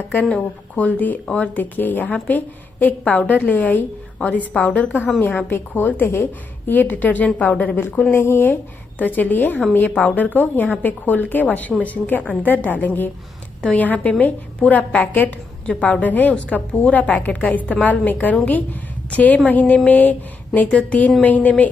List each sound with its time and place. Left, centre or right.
0.3 s a woman's voice: left
8.1 s speech: left
8.9 s speech: left
15.6 s a woman's voice: left